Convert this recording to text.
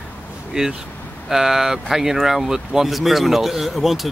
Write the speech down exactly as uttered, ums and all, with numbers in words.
Is uh, hanging around with wanted He's meeting criminals. With uh, a wanted.